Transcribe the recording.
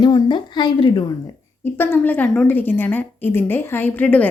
ഉണ്ട്, ഹൈബ്രിഡും ഉണ്ട്. ഇപ്പം നമ്മൾ കണ്ടുകൊണ്ടിരിക്കുന്നതാണ് ഇതിന്റെ ഹൈബ്രിഡ്.